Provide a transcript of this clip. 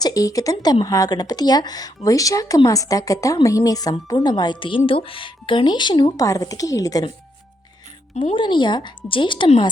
ಏಕದಂತ ಮಹಾಗಣಪತಿಯ ವೈಶಾಖ ಮಾಸದ ಕಥಾ ಮಹಿಮೆ ಸಂಪೂರ್ಣವಾಯಿತು ಎಂದು ಗಣೇಶನು ಪಾರ್ವತಿಗೆ ಹೇಳಿದನು. ಮೂರನೆಯ ಜ್ಯೇಷ್ಠ ಮಾಸ.